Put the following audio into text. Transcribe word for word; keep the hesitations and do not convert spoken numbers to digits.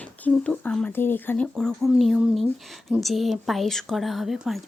কিন্তু আমাদের এখানে ওরকম নিয়ম নেই যে পায়েস করা হবে পাঁচ।